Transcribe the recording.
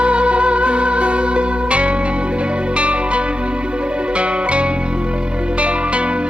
(no speech)